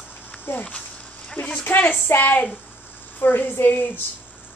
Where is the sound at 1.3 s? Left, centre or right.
Left.